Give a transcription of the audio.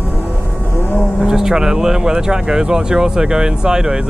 I'm just trying to learn where the track goes whilst you're also going sideways.